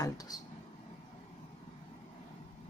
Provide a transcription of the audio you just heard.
Altos.